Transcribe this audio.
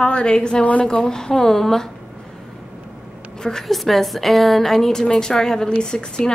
Holiday because I want to go home for Christmas, and I need to make sure I have at least 16